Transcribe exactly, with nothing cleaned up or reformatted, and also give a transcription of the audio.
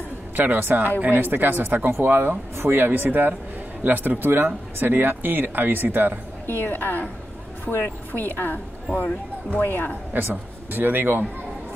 Claro, o sea, en este caso está conjugado, fui a visitar, la estructura sería ir a visitar. Ir a, fui, fui a, o voy a. Eso. Si yo digo,